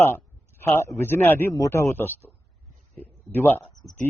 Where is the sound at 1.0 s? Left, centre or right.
Left.